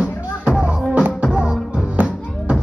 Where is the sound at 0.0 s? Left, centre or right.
Centre.